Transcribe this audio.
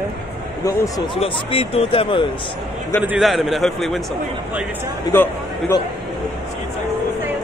We got all sorts. We got speed duel demos. I'm going to do that in a minute. Hopefully win something. We got.